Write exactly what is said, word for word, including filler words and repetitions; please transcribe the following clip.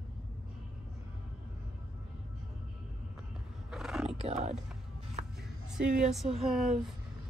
Oh my god. See, we also have.